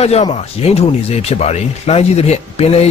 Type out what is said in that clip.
ကြားမှာ ယိမ်းထိုနေဆဲဖြစ်ပါတယ်။ လှိုင်းကြီးသဖြင့် ပင်လယ်